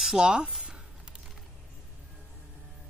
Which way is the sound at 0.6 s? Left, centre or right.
Centre.